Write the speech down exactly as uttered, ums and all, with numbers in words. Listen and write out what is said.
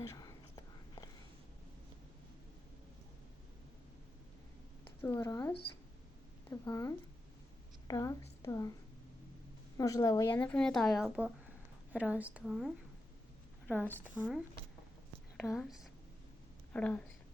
Раз, два, три. Тут раз, два, раз, два. Можливо, я не пам'ятаю, або раз, два, раз, два, раз, раз.